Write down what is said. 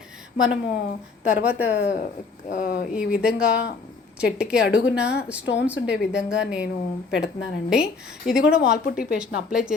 మనము తర్వాత ఈ విధంగా చెట్టుకి అడుగున స్టోన్స్ ఉండే విధంగా నేను పెడుతున్నానండి. ఇది కూడా వాల్పుట్టి పేస్ట్ని అప్లై.